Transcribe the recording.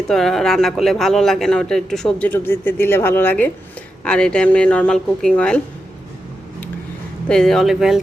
তো রান্না করলে ভালো লাগে না, ওটা একটু সবজি টবজিতে দিলে ভালো লাগে। আর এটা এমনি normal cooking oil. তো এই অলিভ অয়েল।